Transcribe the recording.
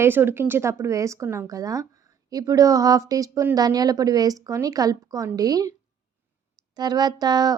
Rice ఉడికించేటప్పుడు వేసుకున్నాం కదా. ఇప్పుడు half tea spoon ధనియాల పొడి వేసుకొని కలుపుకోండి. తర్వాత.